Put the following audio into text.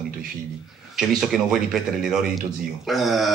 I tuoi figli? Cioè, visto che non vuoi ripetere l'errore di tuo zio.